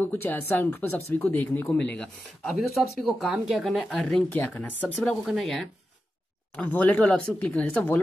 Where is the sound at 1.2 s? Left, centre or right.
Centre.